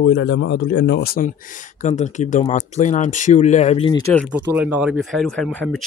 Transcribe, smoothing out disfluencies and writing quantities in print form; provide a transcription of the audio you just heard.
على ما أظن، لأنه أصلا كنظن كيبداو معطلين. غنمشيو للاعب اللي نتاج البطولة المغربية بحالو بحال محمد.